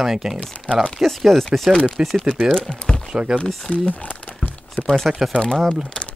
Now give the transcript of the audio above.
Alors, qu'est-ce qu'il y a de spécial le PCTPE? Je vais regarder si c'est pas un sac refermable.